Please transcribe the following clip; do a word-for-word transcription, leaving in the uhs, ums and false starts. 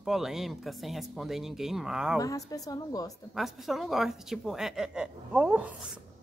Polêmica, sem responder ninguém mal. Mas as pessoas não gostam. Mas as pessoas não gostam, tipo, é... é, é... Nossa!